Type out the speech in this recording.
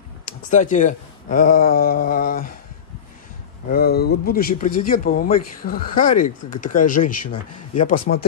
Кстати, вот будущий президент, по-моему, Мэг Харри, такая женщина, я посмотрел.